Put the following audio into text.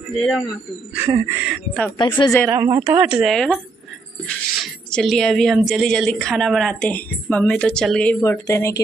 तब तक से जयराम महतो हट जाएगा। चलिए अभी हम जल्दी जल्दी खाना बनाते हैं। मम्मी तो चल गई वोट देने के।